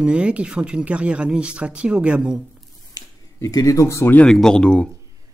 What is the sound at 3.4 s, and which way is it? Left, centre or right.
Speech, left.